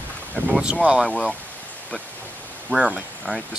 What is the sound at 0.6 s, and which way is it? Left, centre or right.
Speech, centre.